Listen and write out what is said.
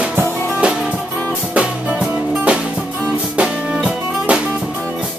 (no speech)